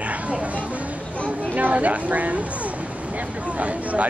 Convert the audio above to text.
No, they're friends. I